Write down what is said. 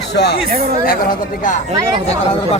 11,000 টাকা, 11,500।